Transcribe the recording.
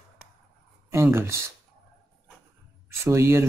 angles. So here